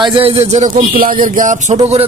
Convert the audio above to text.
এই যে যেরকম প্লাগের গ্যাপ ছোট করে।